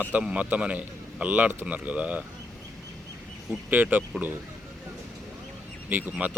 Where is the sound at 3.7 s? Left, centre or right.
Right.